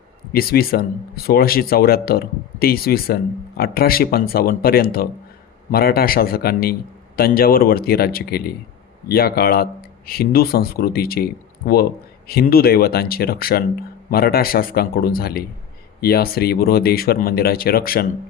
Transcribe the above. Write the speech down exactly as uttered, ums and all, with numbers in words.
इसवी सन सोळाशे चौऱ्याहत्तर ते इसवी सन अठराशे पंचावन्नपर्यंत मराठा शासकांनी तंजावरवरती राज्य केले. या काळात हिंदू संस्कृतीचे व हिंदू दैवतांचे रक्षण मराठा शासकांकडून झाले. या श्री बृहदेश्वर मंदिराचे रक्षण.